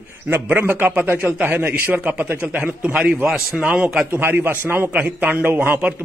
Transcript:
न ब्रह्म का पता चलता है, न ईश्वर का पता चलता है, न तुम्हारी वासनाओं का ही तांडव वहां पर।